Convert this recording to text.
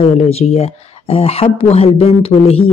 البيولوجية. حبوا هالبنت واللي هي.